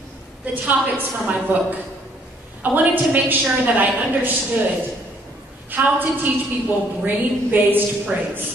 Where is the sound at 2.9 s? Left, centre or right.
Right.